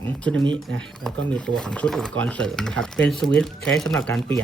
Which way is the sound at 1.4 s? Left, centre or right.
Centre.